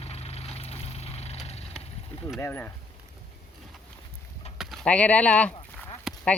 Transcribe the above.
มันสุดแล้วนะ ได้แค่นั้นเหรอ